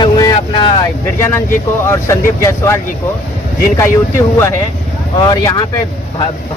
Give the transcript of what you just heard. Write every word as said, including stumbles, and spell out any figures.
हुए हैं अपना गिरजानंद जी को और संदीप जायसवाल जी को, जिनका युति हुआ है। और यहाँ पे।